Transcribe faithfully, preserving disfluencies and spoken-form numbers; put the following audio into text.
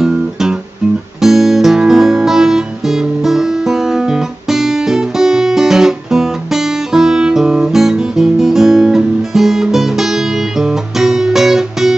(no speech)